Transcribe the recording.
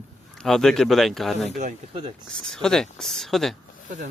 А дике біленька, гарненька. Біленька, ходи. Кс, ходи, кс, ходи. Ходи.